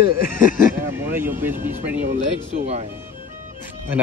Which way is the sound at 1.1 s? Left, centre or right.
Centre.